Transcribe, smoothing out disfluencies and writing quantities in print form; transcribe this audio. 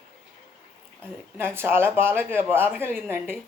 అది నాకు చాలా బాధ కలిగిందండి.